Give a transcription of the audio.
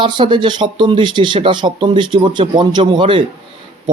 তার সাথে যে সপ্তম দৃষ্টি, সেটা সপ্তম দৃষ্টি পড়ছে পঞ্চম ঘরে।